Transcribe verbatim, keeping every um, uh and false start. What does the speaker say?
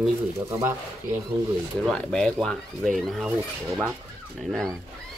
Mới gửi cho các bác, thì em không gửi cái loại bé quá về nó hao hụt của các bác. Đấy là.